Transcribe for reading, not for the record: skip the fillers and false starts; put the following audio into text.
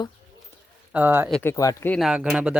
એક એક વાટકી ને આ ઘણા બધા.